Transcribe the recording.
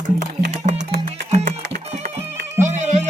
కానీ.